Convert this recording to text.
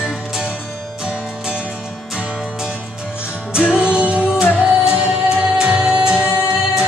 Do.